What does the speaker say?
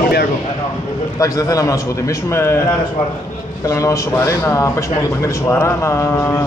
Ολυμπιακό. Εντάξει, δεν θέλαμε να τους υποτιμήσουμε. Θέλαμε να είμαστε σοβαροί, να παίξουμε όλο το παιχνίδι σοβαρά, να